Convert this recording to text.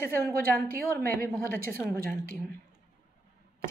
से उनको जानती हूँ और मैं भी बहुत अच्छे से उनको जानती हूँ।